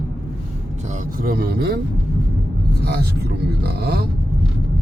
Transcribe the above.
자, 그러면은 40km입니다.